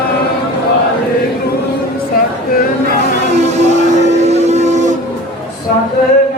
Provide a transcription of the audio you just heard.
Waheguru Satnam.